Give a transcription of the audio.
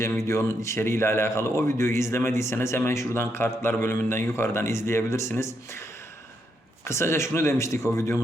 Videonun içeriğiyle alakalı. O videoyu izlemediyseniz hemen şuradan kartlar bölümünden yukarıdan izleyebilirsiniz. Kısaca şunu demiştik o videomuzda.